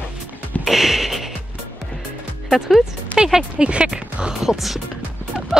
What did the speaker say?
Gaat goed? Hey, hey, hey, gek. God.